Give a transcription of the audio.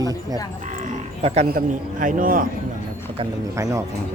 นะครับ ประกันตำหนิภายนอกนะครับประกันตำหนิภายนอก